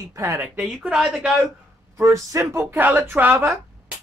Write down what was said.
Paddock. Now you could either go for a simple Calatrava.